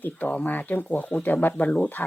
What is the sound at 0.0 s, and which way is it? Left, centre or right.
Speech, left.